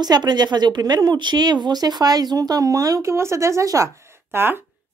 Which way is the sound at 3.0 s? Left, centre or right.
Right.